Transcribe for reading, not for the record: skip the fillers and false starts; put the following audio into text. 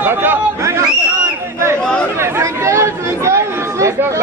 Back up. Back up.